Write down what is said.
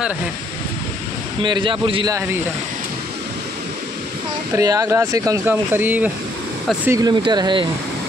है, मिर्ज़ापुर ज़िला है भैया। प्रयागराज से कम से कम करीब 80 किलोमीटर है।